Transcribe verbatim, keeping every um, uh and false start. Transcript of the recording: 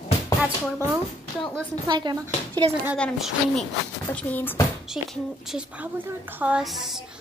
That's horrible. Don't listen to my grandma. She doesn't know that I'm streaming, which means she can. She's probably gonna cuss.